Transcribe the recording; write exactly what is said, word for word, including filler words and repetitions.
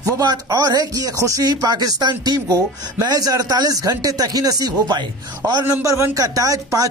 वो बात और है कि ये खुशी पाकिस्तान टीम को महज अड़तालीस घंटे तक ही नसीब हो पाई और नंबर वन का ताज पांच।